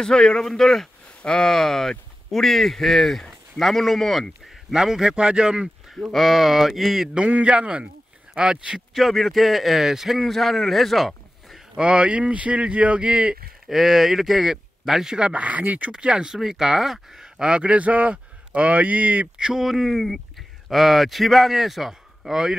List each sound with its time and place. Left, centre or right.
0.0 s speech: centre
4.7 s speech: centre
6.1 s a man's voice: centre
7.2 s speech: right
8.9 s a man's voice: centre
11.8 s speech: right
13.7 s speech: centre
15.3 s speech: right
15.9 s speech: centre
17.4 s a man's voice: centre
19.3 s a man's voice: centre